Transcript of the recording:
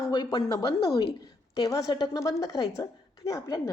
रांगोळी पडणं बंद होईल तेव्हा सटकणं बंद करायचं आणि आपल्या.